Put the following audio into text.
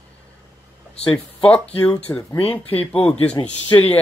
Say fuck you to the mean people who gives me shitty